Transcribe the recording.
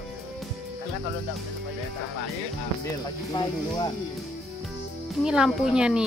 Karena kalau enggak besok pagi ambil. Pagi duluan. Ini lampunya nih.